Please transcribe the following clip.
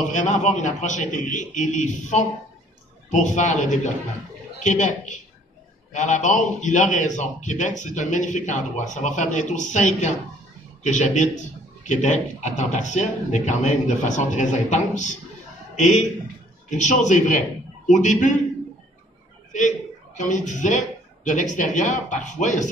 Vraiment avoir une approche intégrée et les fonds pour faire le développement. Québec. Père Labeaume, il a raison. Québec, c'est un magnifique endroit. Ça va faire bientôt 5 ans que j'habite Québec à temps partiel, mais quand même de façon très intense. Et une chose est vraie. Au début, comme il disait, de l'extérieur, parfois, il y a